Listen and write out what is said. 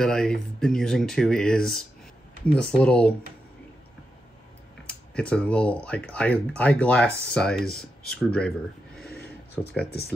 That I've been using too is this little, it's a little like eyeglass size screwdriver. So it's got this